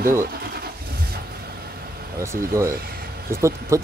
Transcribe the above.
Do it. Let's see. Go ahead. Just put.